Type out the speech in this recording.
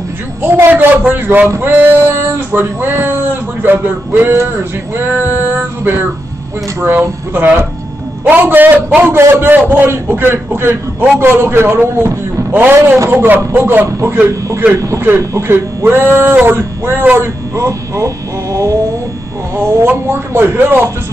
Did you? Oh my god, Freddy's gone. Where's Freddy? Where's Freddy Fazbear? Where is he? Where's the bear? With his brown, with a hat. Oh god, no, Bonnie, okay, oh god, okay, I don't look at you. Oh god, okay, where are you? Where are you? Oh, I'm working my head off just to